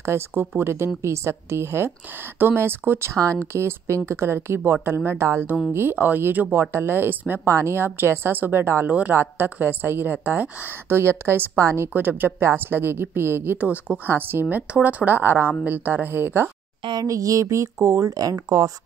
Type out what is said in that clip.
इसको पूरे दिन पी सकती है। तो मैं इसको छान के इस पिंक कलर की बॉटल में डाल दूंगी। और ये जो बॉटल है इसमें पानी आप जैसा सुबह डालो रात तक वैसा ही रहता है। तो यतिका इस पानी को जब जब प्यास लगेगी पिएगी तो उसको खांसी में थोड़ा थोड़ा आराम मिलता रहेगा। एंड ये भी cold and cough.